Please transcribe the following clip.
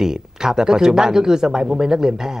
ดีต ครับ แต่ปัจจุบัน ก็คือนั่นก็คือสมัยผมเป็นนักเรียนแพทย์